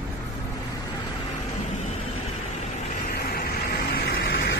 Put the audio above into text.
(no speech)